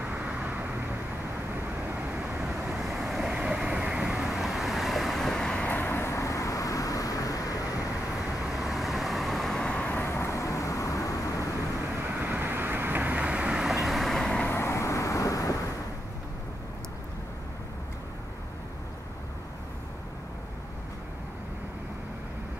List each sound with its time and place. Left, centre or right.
0.0 s vehicle: centre
2.7 s vehicle: centre
5.6 s vehicle: left
8.5 s vehicle: centre
9.8 s vehicle: left
12.1 s vehicle: right; by 14.2 s centre
14.2 s vehicle: centre
14.5 s vehicle: left